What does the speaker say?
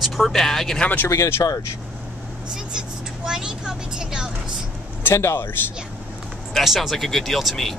Per bag, and how much are we going to charge? Since it's 20, probably $10. $10? Yeah. That sounds like a good deal to me.